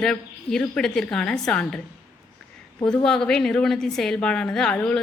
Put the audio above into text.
இருப்பிடத்திற்கான சான்று. பொதுவாகவே நிறுவனத்தின் செயல்பாடானது அலுவலக.